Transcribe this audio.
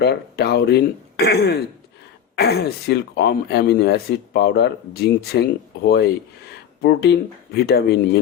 Taurine, silkworm amino acid powder, ginseng, whey protein, vitamin,